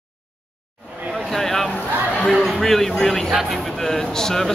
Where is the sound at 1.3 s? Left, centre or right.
Centre.